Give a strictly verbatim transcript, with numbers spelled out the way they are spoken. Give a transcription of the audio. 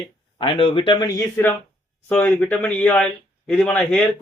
And vitamin E serum. So ఇది vitamin E oil. ఇది మన హెయిర్.